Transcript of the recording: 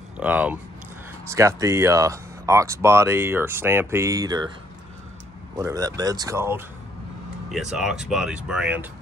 It's got the Oxbody or Stampede or whatever that bed's called. Yeah, it's Oxbody's brand.